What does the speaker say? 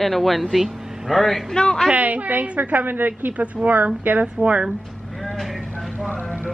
In a onesie. All right. No, I'm Okay, thanks for coming to keep us warm. Get us warm. All right, have fun.